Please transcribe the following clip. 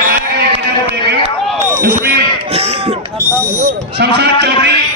उसमें शमशाद चौधरी।